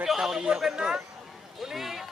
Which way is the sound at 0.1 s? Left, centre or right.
Centre.